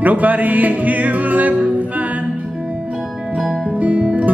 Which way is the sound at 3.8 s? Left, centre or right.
Right.